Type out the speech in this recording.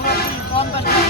50 টাকা।